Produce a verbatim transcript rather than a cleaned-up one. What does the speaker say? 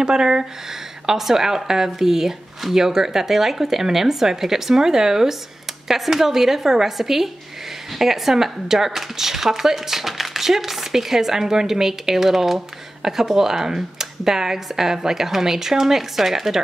Butter. Also out of the yogurt that they like with the M and M's, so I picked up some more of those. Got some Velveeta for a recipe. I got some dark chocolate chips because I'm going to make a little, a couple um, bags of like a homemade trail mix. So I got the dark